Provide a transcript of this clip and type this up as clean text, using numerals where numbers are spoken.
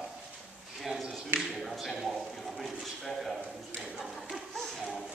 Kansas newspaper. I'm saying, well, you know, what do you expect out of a newspaper? You know,